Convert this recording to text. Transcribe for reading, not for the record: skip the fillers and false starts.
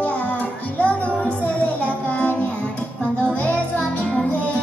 Y lo dulce de la caña, cuando beso a mi mujer.